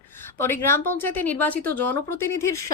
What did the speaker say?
পরে গ্রাম পঞ্চায়েতে নির্বাচিত জনপ্রতিনিধির।